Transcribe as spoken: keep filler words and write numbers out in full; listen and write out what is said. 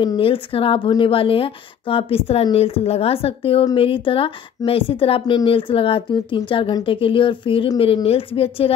Nails ख़राब होने वाले हैं। तो आप इस तरह नेल्स लगा सकते हो मेरी तरह। मैं इसी तरह अपने नेल्स लगाती हूँ तीन चार घंटे के लिए और फिर मेरे नेल्स भी अच्छे।